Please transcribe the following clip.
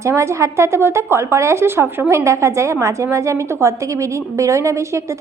মাঝে মাঝে হাঁটতে হাঁটতে বলতে কলপাড়ে আসলে সবসময় দেখা যায়। মাঝে মাঝে আমি তো ঘর থেকে বেরোই না বেশি একটা।